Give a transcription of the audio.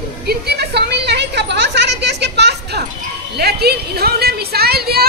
गिनती में शामिल नहीं था, बहुत सारे देश के पास था, लेकिन इन्होंने मिसाइल दिया।